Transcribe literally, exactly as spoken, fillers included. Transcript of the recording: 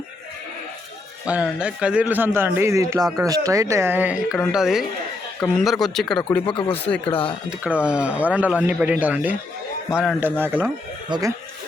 బాగానే ఉండే కదిర్ల సంత అండి ఇది. ఇట్లా అక్కడ స్ట్రైట్ ఇక్కడ ఉంటుంది. ఇక్కడ ముందరకు వచ్చి ఇక్కడ కుడి పక్కకు వస్తే ఇక్కడ ఇక్కడ వరండాలు అన్నీ పెట్టింటారండి. బాగానే ఉంటాయి మేకలు. ఓకే.